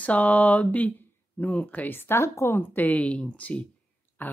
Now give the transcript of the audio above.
Sobe, nunca está contente.